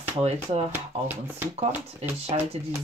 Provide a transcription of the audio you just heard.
Heute auf uns zukommt. Ich halte diese